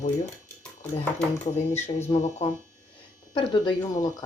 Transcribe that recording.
Коли гарненько вимішаю з молоком. Тепер додаю молока.